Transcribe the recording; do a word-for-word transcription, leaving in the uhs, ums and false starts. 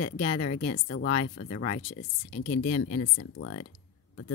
That gather against the life of the righteous, and condemn innocent blood. But the